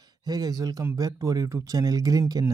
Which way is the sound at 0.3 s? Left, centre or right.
Right.